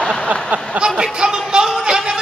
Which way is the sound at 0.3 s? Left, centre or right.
Right.